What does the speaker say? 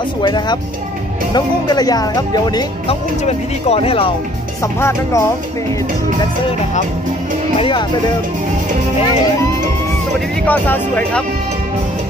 สวยนะครับ น้องอุ้มกัลยานะครับ เดี๋ยววันนี้น้องอุ้มจะเป็นพิธีกรให้เราสัมภาษณ์น้องๆในทีมแดนเซอร์นะครับ ไปดีกว่าไปเดิม สวัสดีพิธีกรสาวสวยครับ